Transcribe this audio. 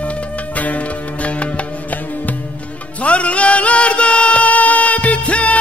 Tarlalarda biter.